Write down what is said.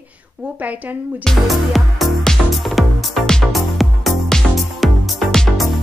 वो पैटर्न मुझे मिल गया।